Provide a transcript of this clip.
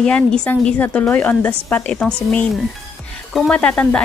Ayan, gisang-gisa tuloy on the spot itong si Maine. Kung matatandaan